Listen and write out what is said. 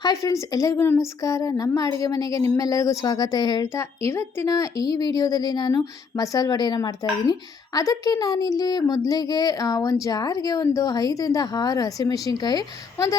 Hi friends, ಎಲ್ಲರಿಗೂ ನಮಸ್ಕಾರ. ನಮ್ಮ ಅಡುಗೆ ಮನೆಗೆ ನಿಮ್ಮೆಲ್ಲರಿಗೂ ಸ್ವಾಗತ ಹೇಳ್ತಾ ಇವತ್ತಿನ ಈ ವಿಡಿಯೋದಲ್ಲಿ ನಾನು ಮಸಾಲೆ ವಡೆಯನ್ನು ಮಾಡ್ತಾಯಿದ್ದೀನಿ. ಅದಕ್ಕೆ ನಾನಿಲ್ಲಿ ಮೊದಲಿಗೆ ಒಂದು ಜಾರಿಗೆ ಒಂದು 5ರಿಂದ 6 ಹಸಿಮೆಣಸಿನ್ಕಾಯಿ, ಒಂದು